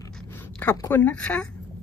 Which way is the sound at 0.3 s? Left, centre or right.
Centre.